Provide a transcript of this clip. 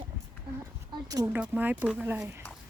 ปลูกดอกไม้ปลูกอะไร